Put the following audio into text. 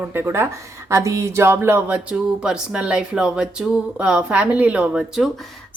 ఉంటే కూడా, అది జాబ్లో అవ్వచ్చు, పర్సనల్ లైఫ్లో అవ్వచ్చు, ఫ్యామిలీలో అవ్వచ్చు.